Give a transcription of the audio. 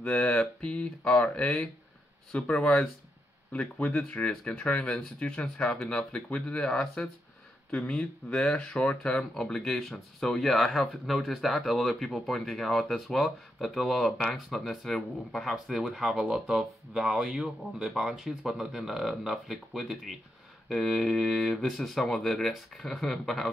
The PRA supervised liquidity risk, ensuring that institutions have enough liquidity assets to meet their short-term obligations. So yeah, I have noticed that a lot of people pointing out as well that a lot of banks, not necessarily, perhaps they would have a lot of value on their balance sheets, but not enough liquidity. This is some of the risk perhaps.